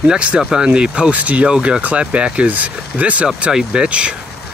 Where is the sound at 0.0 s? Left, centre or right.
Centre.